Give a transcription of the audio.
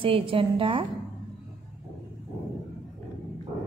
से झंडा।